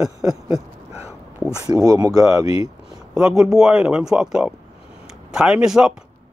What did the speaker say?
Pussy Mugabe was a good boy, you know, when fucked up. Time is up.